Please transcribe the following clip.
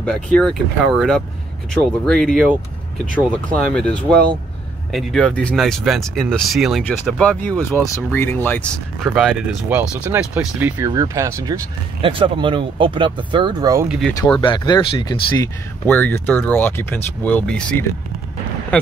Back here, I can power it up, control the radio, control the climate as well. And you do have these nice vents in the ceiling just above you, as well as some reading lights provided as well. So it's a nice place to be for your rear passengers. Next up, I'm going to open up the third row and give you a tour back there so you can see where your third row occupants will be seated.